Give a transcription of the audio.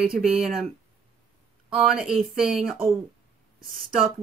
To be on a thing stuck.